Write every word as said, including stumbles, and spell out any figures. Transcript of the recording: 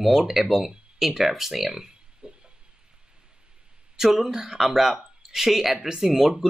Mode এবং interrupts নিয়ে। চলুন আমরা সেই অ্যাড্রেসিং মোডগুলো।